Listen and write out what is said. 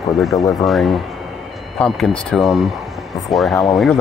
Where they're delivering pumpkins to them before Halloween, or the